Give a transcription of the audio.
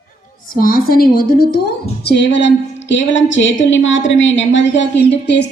శ్వాసని వదులుతూ కేవలం చేతుల్ని మాత్రమే నెమ్మదిగా కిందకు.